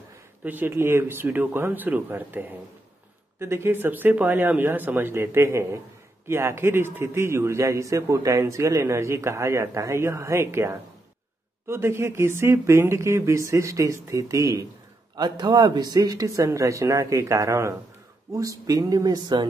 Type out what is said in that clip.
तो चलिए इस वीडियो को हम शुरू करते हैं। तो देखिए, सबसे पहले हम यह समझ लेते हैं कि आखिर स्थितिज ऊर्जा, जिसे पोटेंशियल एनर्जी कहा जाता है, यह है क्या। तो देखिए, किसी पिंड की विशिष्ट स्थिति अथवा विशिष्ट संरचना के कारण उस पिंड में।